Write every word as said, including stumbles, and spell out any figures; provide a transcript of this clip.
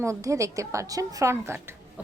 মধ্যে দেখতে পাচ্ছেন ফ্রন্ট কাট।